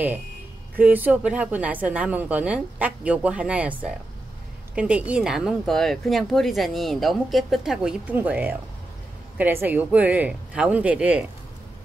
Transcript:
그 수업을 하고 나서 남은 거는 딱 요거 하나였어요. 근데 이 남은 걸 그냥 버리자니 너무 깨끗하고 이쁜 거예요. 그래서 요걸 가운데를